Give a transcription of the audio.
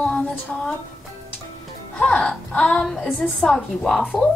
On the top. Huh, is this soggy waffle?